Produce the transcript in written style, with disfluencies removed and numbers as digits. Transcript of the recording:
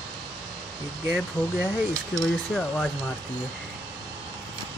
ये गैप हो गया है, इसके वजह से आवाज़ मारती है।